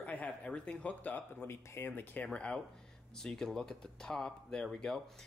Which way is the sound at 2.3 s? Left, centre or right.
Centre.